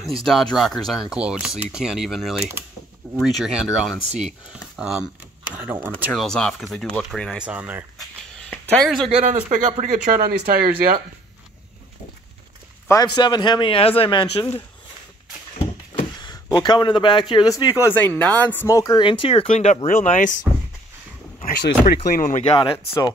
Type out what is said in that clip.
These Dodge rockers are enclosed, so you can't even really reach your hand around and see. I don't want to tear those off because they do look pretty nice on there. Tires are good on this pickup. Pretty good tread on these tires yet. 5.7 Hemi, as I mentioned. We'll come into the back here. This vehicle is a non-smoker. Interior cleaned up real nice. Actually, it's pretty clean when we got it, so.